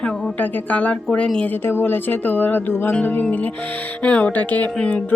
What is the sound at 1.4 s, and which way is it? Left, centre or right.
Speech, left.